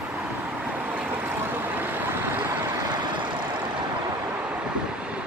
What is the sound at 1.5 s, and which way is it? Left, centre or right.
Vehicle, right.